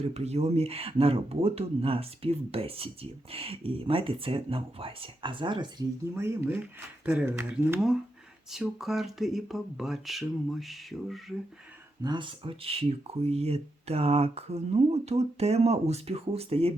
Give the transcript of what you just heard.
При прийомі на роботу, на співбесіді. І майте це на увазі. А зараз, рідні мої, ми перевернемо цю карту і побачимо, що ж нас очікує. Так, ну тут тема успіху стає.